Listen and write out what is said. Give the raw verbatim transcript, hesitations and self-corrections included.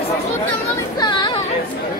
Žlutá molica!